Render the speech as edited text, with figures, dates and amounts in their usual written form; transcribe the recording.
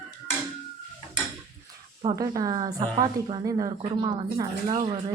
Potato சப்பாத்திக்கு வந்து இந்த ஒரு குருமா வந்து நல்லா ஒரு.